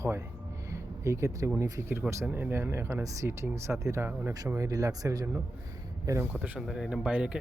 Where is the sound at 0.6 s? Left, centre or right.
Right.